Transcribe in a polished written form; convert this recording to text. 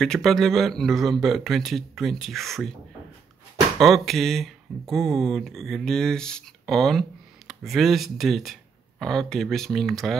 Creature level November 2023. Okay, good. Released on this date. Okay, this means that.